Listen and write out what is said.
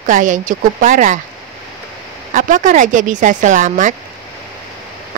Luka yang cukup parah. Apakah raja bisa selamat?